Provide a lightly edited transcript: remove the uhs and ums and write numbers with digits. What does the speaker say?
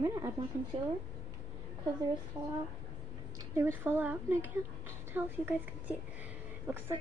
I'm gonna add more concealer because there is fallout. There was fallout and I can't tell if you guys can see it. Looks like.